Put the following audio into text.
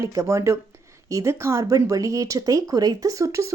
அளிக்க வேண்டும். இது கார்பன் வெளியேற்றத்தை குறைத்து சுற்றுச்சூழல்.